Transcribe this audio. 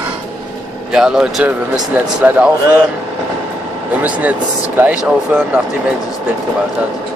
Ja Leute, wir müssen jetzt leider aufhören. Wir müssen jetzt gleich aufhören, nachdem er dieses Bild gemalt hat.